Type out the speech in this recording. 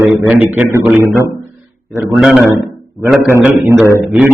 வேண்டி கேட்டுக்கொள்கின்றோம். இதற்குண்டான விளக்கங்கள் இந்த வீடியோ.